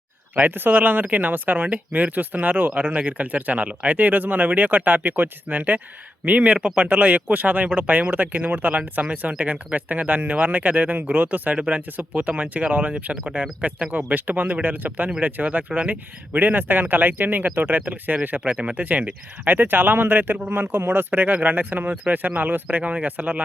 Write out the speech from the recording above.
రైతు సోదరులందరికీ నమస్కారం అండి. మీరు చూస్తున్నారు అరుణ్ అగ్రికల్చర్ ఛానల్. అయితే ఈరోజు మన వీడియో యొక్క టాపిక్ వచ్చేసిందంటే, మీ మిరప పంటలో ఎక్కువ శాతం ఇప్పుడు పై ముడత, కింది ముడత అలాంటి సమస్య ఉంటే కనుక ఖచ్చితంగా దాని నివారణకి, అదేవిధంగా growth, side branches, పూత మంచిగా రావాలని చెప్పి అనుకుంటే కనుక ఖచ్చితంగా ఒక బెస్ట్ మందు వీడియోలో చెప్తాను. వీడియో చివరి దాకా చూడండి. వీడియో నచ్చితే కనుక లైక్ చేయండి. ఇంకా తోటి రైతులకు షేర్ చేసే ప్రయత్నం అయితే చేయండి. అయితే చాలా మంది రైతులు ఇప్పుడు మనకు మూడో స్ప్రేగా గ్రాండెక్స్ మందు స్ప్రే చేశారు, నాలుగో స్ప్రేగా మనకి ఎస్ఎల్ఆర్.